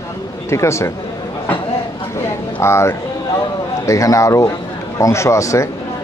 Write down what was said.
ঠিক আছে। আর এখানে আরও অংশ আছে।